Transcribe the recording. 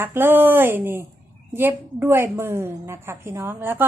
เลยนี่ เย็บด้วยมือนะคะพี่น้องแล้วก็